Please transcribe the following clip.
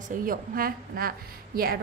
Sử dụng ha. Đó. Dạ.